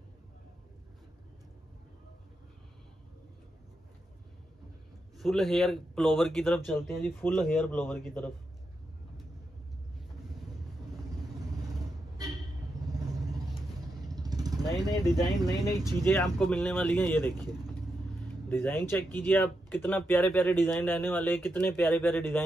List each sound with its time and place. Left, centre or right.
5.1 s speech: centre
14.0 s vehicle: centre
14.7 s mechanisms: centre
15.4 s speech: centre
17.4 s speech: centre
18.5 s speech: centre